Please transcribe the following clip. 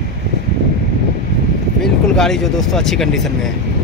बिल्कुल गाड़ी जो दोस्तों अच्छी कंडीशन में है।